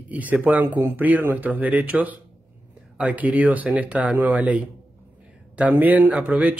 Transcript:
Y se puedan cumplir nuestros derechos adquiridos en esta nueva ley. También aprovecho.